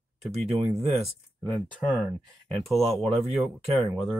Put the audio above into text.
to be doing this and then turn and pull out whatever you're carrying, whether